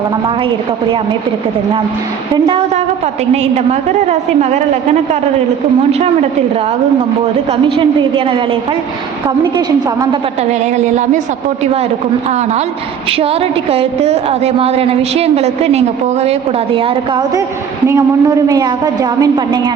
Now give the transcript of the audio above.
கவனமாக இருக்கக்கூடிய அமைப்பு இருக்குதுங்க. ரெண்டாவதாக பார்த்தீங்கன்னா இந்த மகர ராசி மகர லக்னக்காரர்களுக்கு மூன்றாம் இடத்தில் ராகுங்கும் போது கமிஷன் ரீதியான வேலைகள், கம்யூனிகேஷன் சம்மந்தப்பட்ட வேலைகள் எல்லாமே சப்போர்ட்டிவாக இருக்கும். ஆனால் ஷியூரிட்டி கழுத்து அதே மாதிரியான விஷயங்களுக்கு நீங்கள் போகவே கூடாது. யாருக்காவது நீங்கள் முன்னுரிமையாக ஜாமீன் பண்ணீங்க.